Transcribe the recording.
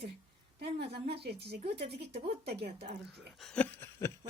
Benim adam nasıl ettiyse götürdü gitti, o da geldi arızaya.